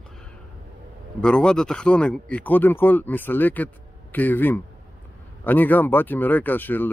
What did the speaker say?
ברובד התחתון היא קודם כל מסלקת כאבים. אני גם באתי מרקע של